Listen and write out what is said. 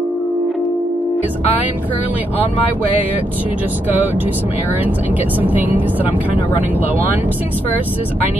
I am currently on my way to just go do some errands and get some things that I'm kind of running low on. First things first is I need